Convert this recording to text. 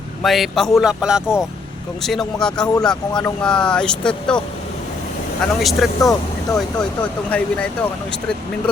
May pahula pala ako. Kung sinong makakahula kung anong street to. Anong street to? Ito, itong highway na ito. Anong street? Main road.